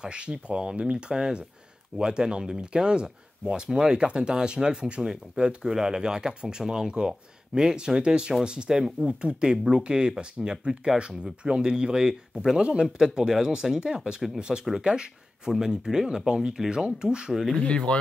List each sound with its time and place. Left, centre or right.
0.0 s speech: right
13.0 s speech: centre
17.6 s speech: left